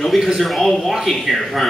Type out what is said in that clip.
Because they're all walking here, apparently.